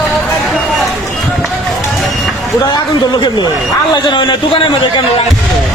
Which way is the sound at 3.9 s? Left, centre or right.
Left.